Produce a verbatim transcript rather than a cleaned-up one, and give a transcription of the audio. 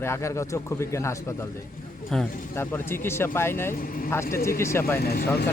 আগারগাঁও চক্ষু বিজ্ঞান হাসপাতাল যাই। হ্যাঁ। তারপরে চিকিৎসা পাই নাই, ফার্স্টে চিকিৎসা পাই নাই সরকার।